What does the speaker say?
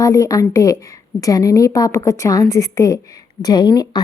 అంటే జననీ పాపకు ఛాన్స్ ఇస్తే జైని.